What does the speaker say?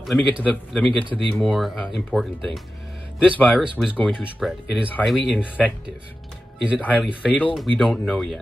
Let me get to the more important thing. This virus was going to spread. It is highly infective. Is it highly fatal? We don't know yet.